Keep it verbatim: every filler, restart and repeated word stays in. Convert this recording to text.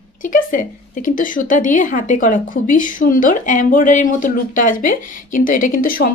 ঠিক আছে? এটা কিন্তু সুতা দিয়ে হাতে করা, খুবই সুন্দর এমব্রয়ডারির মতো লুকটা আসবে, কিন্তু এটা কিন্তু।